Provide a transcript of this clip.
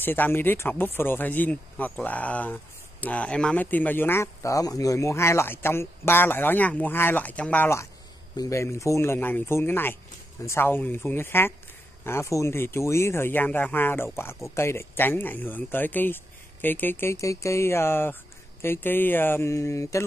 Acetamiprid hoặc Buprofezin hoặc là Emamectin benzoate. Đó, mọi người mua hai loại trong ba loại đó nha, mua hai loại trong ba loại. Mình về mình phun, lần này mình phun cái này, lần sau mình phun cái khác. Đó, phun thì chú ý thời gian ra hoa đậu quả của cây để tránh ảnh hưởng tới cái chất.